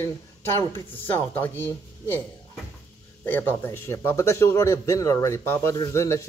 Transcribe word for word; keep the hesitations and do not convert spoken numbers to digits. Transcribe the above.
Time repeats itself, doggy. Yeah. Think about that shit, Bubba. That shit was already invented already, Bubba. There's that shit.